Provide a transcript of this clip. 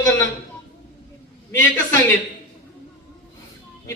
लोकांना मी एकच सांगेन.